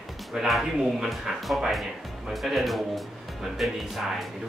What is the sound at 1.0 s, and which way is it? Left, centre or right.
Speech, centre.